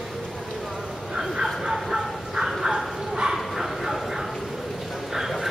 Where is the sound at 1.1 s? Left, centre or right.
Centre.